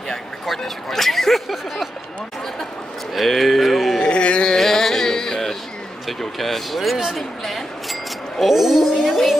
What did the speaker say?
Yeah, record this, record this. Hey, take your cash. Take your cash. Where is it? Oh!